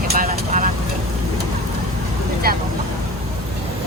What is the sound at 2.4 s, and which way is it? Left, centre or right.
Speech, right.